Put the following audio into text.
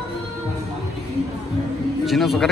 ཞེད་སྣང་ཚ་ག་རེ།